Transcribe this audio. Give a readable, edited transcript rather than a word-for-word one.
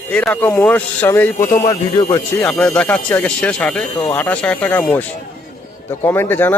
এরকম মোষ আমি এই প্রথমবার ভিডিও করছি, আপনাদের দেখাচ্ছি আগে শেষ হাটে। তো 28,000 টাকা মোষ। তো কমেন্টে জানা।